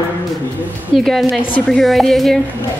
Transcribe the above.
You got a nice superhero idea here?